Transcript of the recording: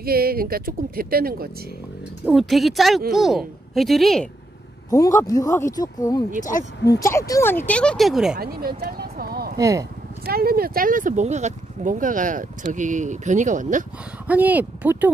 이게 그러니까 조금 됐다는 거지. 되게 짧고 애들이 뭔가 묘하게 조금 짤뚱하니 떼굴떼굴해. 아니면 잘라서. 예. 잘라서 뭔가가 저기 변이가 왔나? 아니 보통.